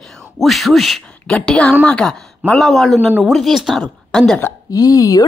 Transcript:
ఉష్ ఉష్ గట్టిగా అనమాక, మళ్ళా వాళ్ళు నన్ను ఉరి తీస్తారు అందట. ఈ.